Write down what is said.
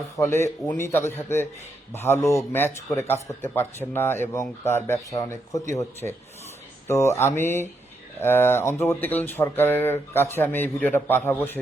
ফলে উনি তাদের সাথে ভালো ম্যাচ করে কাজ করতে পারছেন না এবং তার ব্যবসা অনেক ক্ষতি হচ্ছে। তো আমি অন্তর্বর্তীকালীন সরকারের কাছে আমি এই ভিডিওটা পাঠাবো।